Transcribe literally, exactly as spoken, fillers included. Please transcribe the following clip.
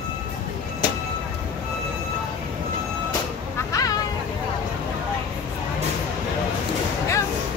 Hi. Go.